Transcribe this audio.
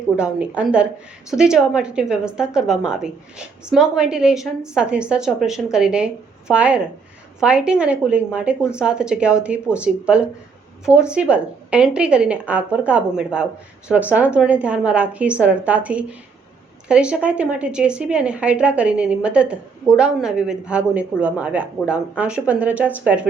ગોડાઉનની અંદર સુધી જવા માટેની વ્યવસ્થા કરવામાં આવી. સ્મોક વેન્ટિલેશન સાથે સર્ચ ઓપરેશન કરીને ફાયર ફાઇટિંગ અને કુલિંગ માટે કુલ સાત જગ્યાઓથી ફોર્સિબલ એન્ટ્રી કરીને આગ પર કાબૂ મેળવાયો. સુરક્ષાના ધોરણે ધ્યાનમાં રાખી સરળતાથી કરી શકાય તે માટે જેસીબી અને હાઇડ્રા કરીને મદદ ગોડાઉનના વિવિધ ભાગોને ખોલવામાં આવ્યા. ગોડાઉન આશરે 15,000 સ્ક્વેર ફીટ.